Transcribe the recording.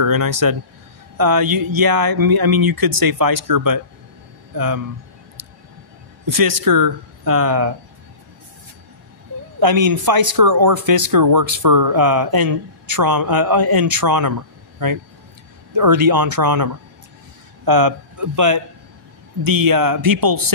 And I said, yeah, I mean, you could say Fisker, but Fisker, I mean, Fisker or Fisker works for Entronomer, right? Or the Entronomer. But the people